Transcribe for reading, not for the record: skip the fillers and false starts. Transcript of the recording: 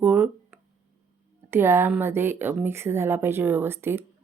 गूळ तिळामध्ये मिक्स झाला पाहिजे व्यवस्थित.